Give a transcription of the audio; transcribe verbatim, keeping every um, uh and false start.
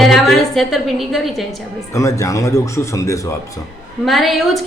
ત્યારે આ માણસ છેતરપિંડી કરી જાય છે આપણી સાથે. તમે જાણવા જોગ શું સંદેશો આપશો? મારે એવું જ.